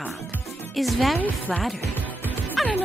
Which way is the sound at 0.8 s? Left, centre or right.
Centre.